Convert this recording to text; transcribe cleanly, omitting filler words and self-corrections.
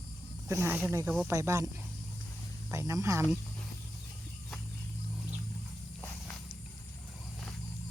เพิ่นหาจังไดก็บ่ไปบ้าน ไปน้ำหามัน